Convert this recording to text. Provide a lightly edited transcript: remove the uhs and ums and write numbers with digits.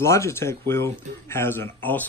Logitech wheel has an awesome